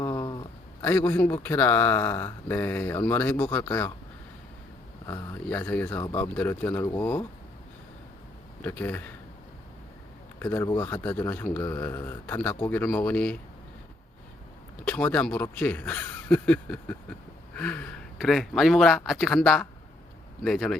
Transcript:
아이고 행복해라. 네, 얼마나 행복할까요? 야생에서 마음대로 뛰어놀고 이렇게 배달부가 갖다주는 향긋한 닭고기를 먹으니 청와대 안 부럽지? 그래, 많이 먹어라. 아찌 간다. 네, 저는.